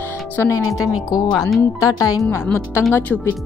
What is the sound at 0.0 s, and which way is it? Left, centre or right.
Speech, left.